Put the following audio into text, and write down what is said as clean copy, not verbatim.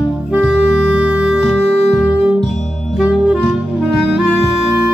(no speech)